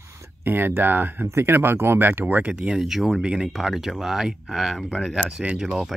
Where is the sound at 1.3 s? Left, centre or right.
Right.